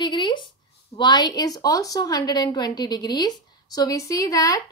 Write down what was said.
Degrees, Y is also 120 degrees. So we see that